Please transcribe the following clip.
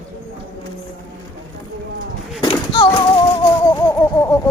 โอ้โอ้โอ้โอ้โอ้โอ้โอ้